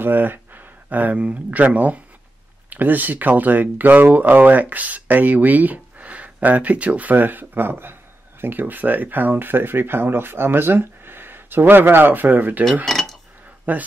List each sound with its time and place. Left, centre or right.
0.0 s speech: right
12.8 s dishes: centre
13.7 s speech: right